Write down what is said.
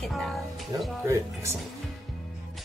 It now. Yep, great, excellent.